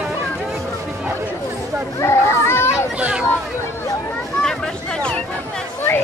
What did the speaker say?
Треба ждати, щоб.